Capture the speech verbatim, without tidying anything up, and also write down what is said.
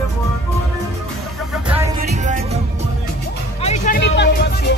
Are you trying to be fucking funny?